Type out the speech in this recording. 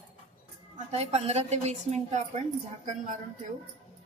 आता हे 15 ते 20 मिनिटं आपण झाकण मारून ठेवू.